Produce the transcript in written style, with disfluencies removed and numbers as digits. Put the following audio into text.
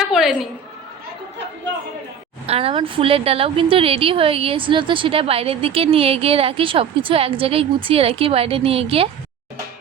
করে নি। আর আমার ফুলের ডালাও কিন্তু রেডি হয়ে গিয়েছিলো, তো সেটা বাইরের দিকে নিয়ে গিয়ে রাখি, সব কিছু এক জায়গায় গুছিয়ে রাখি বাইরে নিয়ে গিয়ে।